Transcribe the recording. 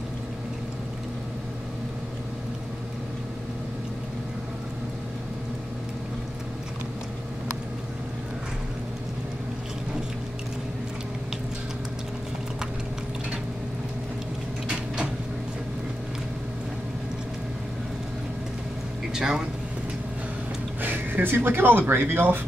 You chowing? Is he licking all the gravy off?